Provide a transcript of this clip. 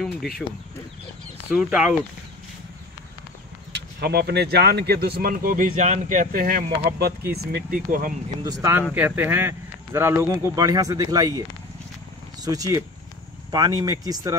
Dhishoom suit out. हम अपने जान के दुश्मन को भी जान कहते हैं, मोहब्बत की इस मिट्टी को हम हिंदुस्तान कहते हैं। जरा लोगों को बढ़िया से दिखलाइए, सोचिए पानी में किस तरह।